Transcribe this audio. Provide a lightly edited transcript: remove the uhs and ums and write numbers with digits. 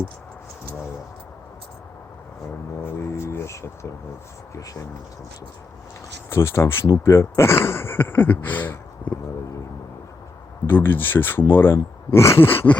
No ja. No i jeszcze trochę w kieszeni tam coś. Coś tam sznupie. Nie, na razie już mamy. Drugi dzisiaj z humorem.